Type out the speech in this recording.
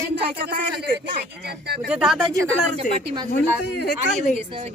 जिंकायच्या तयारीत आहेत ना, म्हणजे दादा जिंकणारच आहे. म्हणून ते हे चाललंय.